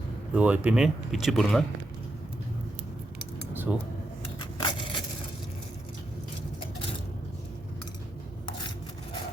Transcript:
So எப்பயுமே பிச்சு போடுங்க. ஸோ.